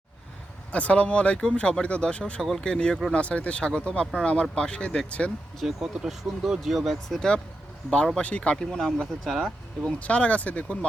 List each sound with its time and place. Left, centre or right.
0.7 s speech: centre
5.5 s speech: centre
10.0 s speech: centre